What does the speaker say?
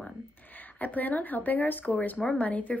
I plan on helping our school raise more money through